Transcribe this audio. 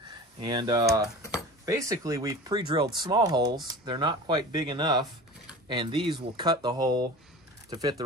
And basically we've pre-drilled small holes. They're not quite big enough, and these will cut the hole to fit the